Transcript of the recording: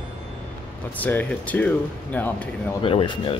Let's say I hit 2, now I'm taking an elevator away from the other